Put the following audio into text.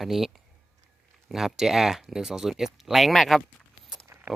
อันนี้ นะครับ JR 120S แรงมากครับ